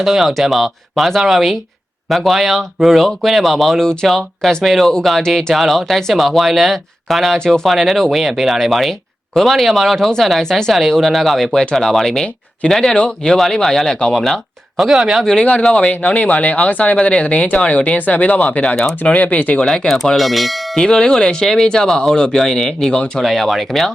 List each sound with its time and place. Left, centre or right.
0.0 s speech: centre
7.3 s speech: centre
7.7 s speech: centre
13.3 s speech: centre
14.8 s speech: centre
15.2 s speech: centre; by 19.6 s left
19.9 s speech: centre
20.7 s speech: centre
23.2 s speech: centre